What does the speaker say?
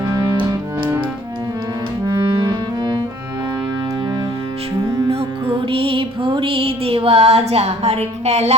শূন্য করে ভরে দেওয়া যাহার খেলা।